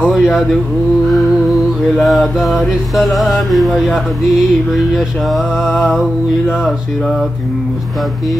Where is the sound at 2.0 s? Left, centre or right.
Centre.